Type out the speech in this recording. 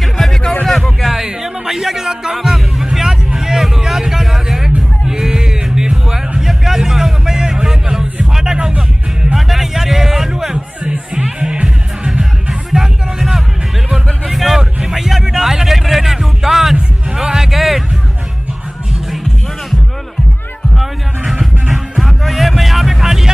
मैं भी खाऊंगा। देखो क्या है। ये मैं भैया के साथ खाऊंगा। प्याज, ये प्याज है, ये नींबू है। ये प्याज नहीं खाऊंगा मैं, ये फाटा खाऊंगा। फाटा नहीं यार, ये आलू है। अभी डांस करोगे ना? बिल्कुल बिल्कुल। ये भैया भी dance. I'll get ready to dance. No, I get. हाँ, तो ये मैं यहाँ पे खा लिया।